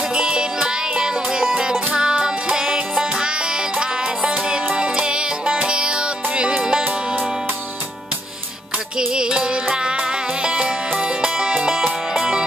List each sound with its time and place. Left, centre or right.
0.1 s music: centre
8.9 s music: centre